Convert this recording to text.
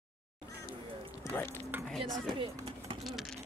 Great. Yeah, that's a bit.